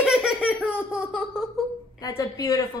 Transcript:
That's a beautiful